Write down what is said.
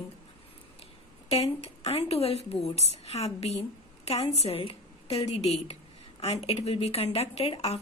10th and 12th boards have been cancelled till the date and it will be conducted after.